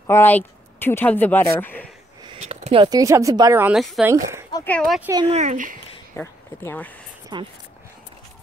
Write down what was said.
Or like 2 tubs of butter. No, 3 tubs of butter on this thing. Okay, watch and learn. Here, take the camera. Come on.